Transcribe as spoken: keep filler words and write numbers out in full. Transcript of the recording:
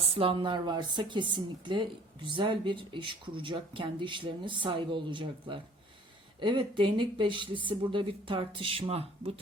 Aslanlar varsa kesinlikle güzel bir iş kuracak, kendi işlerinin sahibi olacaklar. Evet, değnek beşlisi, burada bir tartışma. Bu